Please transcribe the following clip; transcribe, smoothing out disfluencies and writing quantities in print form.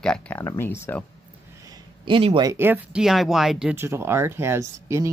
Got kind of me, so. Anyway, if DIY Digital Art has any